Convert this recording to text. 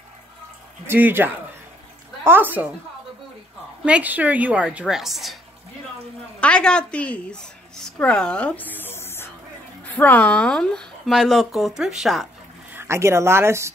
Do your job. Also, make sure you are dressed. I got these scrubs from my local thrift shop. I get a lot of